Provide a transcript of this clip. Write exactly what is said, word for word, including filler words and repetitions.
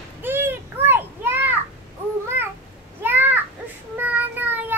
Di ko ya Umar ya Usman.